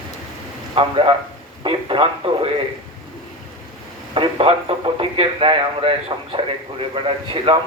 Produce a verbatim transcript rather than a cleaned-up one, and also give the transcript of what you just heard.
আমরা বিভ্রান্ত হয়ে বিভ্রান্ত পথিকের ন্যায় আমরা এই সংসারে ঘুরে বেড়াচ্ছিলাম।